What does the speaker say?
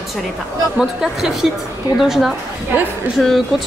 Je l'ai pas. Mais en tout cas, très fit pour Dojna. Bref, je continue.